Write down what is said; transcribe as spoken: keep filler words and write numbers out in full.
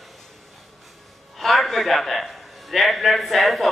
Heart में जाता है। Red blood cells.